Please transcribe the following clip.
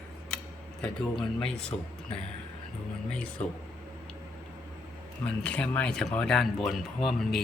แต่ดูมันไม่สุกนะ ดูมันไม่สุก มันแค่ไหม้เฉพาะด้านบน เพราะว่ามันมี